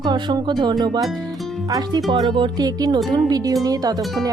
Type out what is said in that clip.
অসংখ্য ধন্যবাদ। আসছি পরবর্তী একটি নতুন ভিডিও নিয়ে। ততক্ষণে।